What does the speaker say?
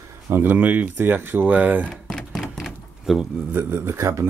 I'm going to move the actual the cabinet.